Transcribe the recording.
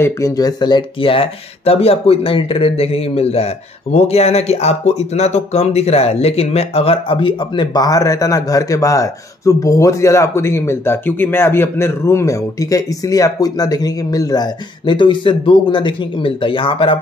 APN जो है select किया है, तभी आपको इतना इंटरनेट देखने को मिल रहा है। वो क्या है ना कि आपको इतना तो कम दिख रहा है, लेकिन मैं अगर अभी अपने बाहर रहता ना, घर के बाहर, तो बहुत ही ज़्यादा आपको देखने को मिलता, क्योंकि मैं अभी अपने रूम में हूँ, ठीक है, इसलिए आपको इतना देखने को मिल रहा है, नहीं तो इससे 2 गुना देखने को मिलता है। यहाँ पर आप।